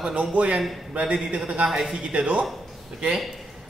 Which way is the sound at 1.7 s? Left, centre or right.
Centre.